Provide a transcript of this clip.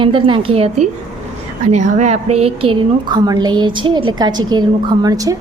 અંદર નાખી હતી. અને હવે આપણે એક કેરીનું ખમણ લઈએ છીએ, એટલે કાચી કેરીનું ખમણ છે.